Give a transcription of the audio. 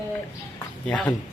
Yan.